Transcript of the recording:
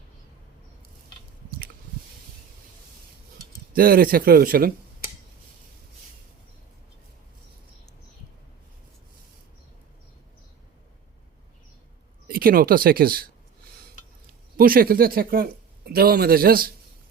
Değeri tekrar ölçelim. 2.8. Bu şekilde tekrar devam edeceğiz.